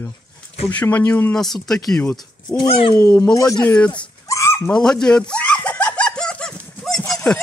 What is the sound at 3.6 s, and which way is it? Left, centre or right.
Speech, centre.